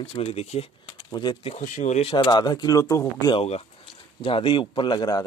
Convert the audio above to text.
मेरी देखिए, मुझे इतनी खुशी हो रही है, शायद आधा किलो तो हो गया होगा, ज़्यादा ही ऊपर लग रहा था।